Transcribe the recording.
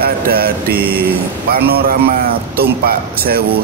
Ada di Panorama Tumpak Sewu.